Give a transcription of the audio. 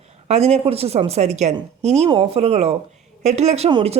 അതിനെക്കുറിച്ച് സംസാരിക്കാൻ. ഇനിയും ഓഫറുകളോ? 8 ലക്ഷം മുടിച്ചു.